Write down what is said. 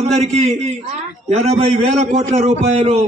అందరికీ 80,000 కోట్ల రూపాయలు.